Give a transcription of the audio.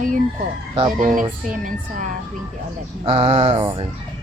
Ayun po. Tapos? Then, ang next payment sa 20 ulit. Ah, okay.